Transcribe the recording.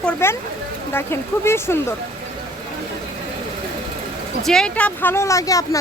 করবেন। দেখেন খুবই সুন্দর, যেটা ভালো লাগে আপনার।